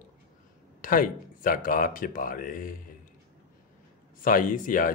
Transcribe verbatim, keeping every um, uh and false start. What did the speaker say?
ထိုက်ဇာတ်ကားဖြစ်ပါတယ်။စာရေးဆရာ။